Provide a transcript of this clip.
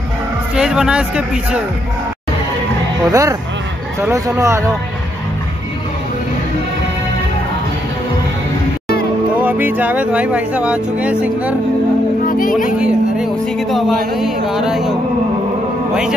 Stage बना है इसके पीछे उधर। चलो चलो आ जाओ। तो अभी जावेद भाई साहब आ चुके हैं, सिंगर उन्हीं की, अरे उसी की तो आवाज़ है, गा रहा है वही।